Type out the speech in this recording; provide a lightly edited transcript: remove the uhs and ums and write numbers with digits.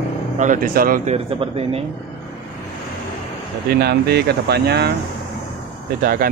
Kalau disolder seperti ini, jadi nanti kedepannya tidak akan